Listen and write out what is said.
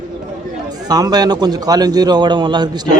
సాంబయ్య అన్న కొంచెం కాలు ఇంజూరీ అవ్వడం వల్ల హరికృష్ణ.